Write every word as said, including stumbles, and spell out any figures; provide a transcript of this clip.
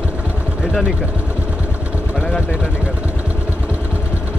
Titanic, Kollegal Titanic ಅದು.